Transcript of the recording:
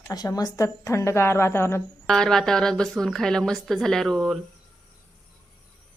अशा मस्त थंडगार वातावरणात बसून खायला मस्त झाल्या रोल.